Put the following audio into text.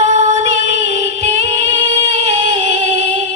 দিতে।